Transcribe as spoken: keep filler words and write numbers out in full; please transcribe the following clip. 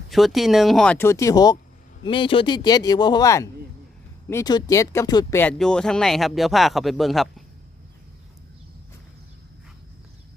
ชุดที่หนึ่งหอดชุดที่หกมีชุดที่เจ็ดอีกบ่พ่อบ้าน มีชุดเจ็ดกับชุดแปดอยู่ทางในครับ เดี๋ยวพาเขาไปเบิ่งครับ